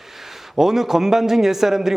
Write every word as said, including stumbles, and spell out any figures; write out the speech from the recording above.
어느 건방진 옛사람들이.